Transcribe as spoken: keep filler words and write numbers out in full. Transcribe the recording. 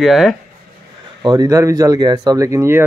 गया है और इधर भी जल गया है सब, लेकिन ये।